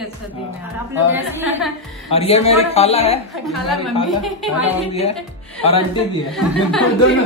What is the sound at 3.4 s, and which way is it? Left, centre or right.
A woman's voice, centre.